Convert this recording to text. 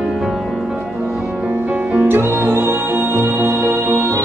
Du.